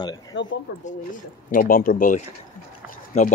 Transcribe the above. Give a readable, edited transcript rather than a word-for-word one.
Not it. No bumper bully either. No bumper bully. No.